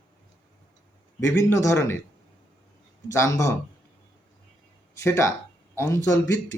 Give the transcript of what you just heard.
বিভিন্ন ধরনের যানবাহন, সেটা অঞ্চলভিত্তিক।